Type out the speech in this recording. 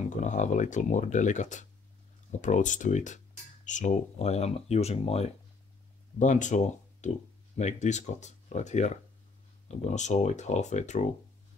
I'm gonna have a little more delicate approach to it. So I am using my bandsaw to make this cut right here. I'm gonna saw it halfway through.